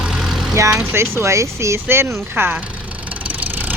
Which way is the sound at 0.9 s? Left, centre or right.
Right.